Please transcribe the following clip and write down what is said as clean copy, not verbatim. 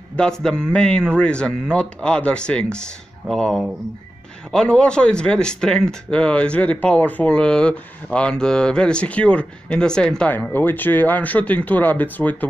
That's the main reason, not other things. And also it's very strength, it's very powerful and very secure in the same time, which I'm shooting two rabbits with.